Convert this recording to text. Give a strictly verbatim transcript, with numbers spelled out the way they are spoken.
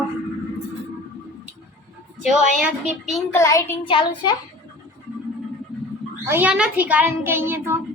જો અહીંયા બી pink lighting ચાલુ છે. અહીંયા નથી, કારણ કે અહીંયા તો.